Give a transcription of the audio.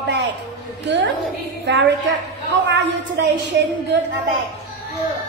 Bad? Good? Very good. How are you today, Shin? Good or bad? Good.